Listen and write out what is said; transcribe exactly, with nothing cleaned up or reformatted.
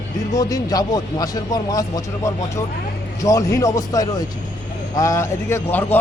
দীর্ঘদিন যাবৎ মাসের পর মাস, বছরের পর বছর জলহীন অবস্থায় রয়েছে। আহ, এদিকে ঘর ঘর।